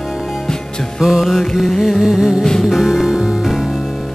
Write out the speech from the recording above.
To fall again.